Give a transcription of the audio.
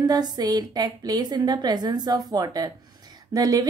The cell take place in the presence of water. The living